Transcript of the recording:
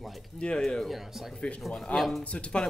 Like, Yeah, you know, it's like professional one. Yeah. So to find out.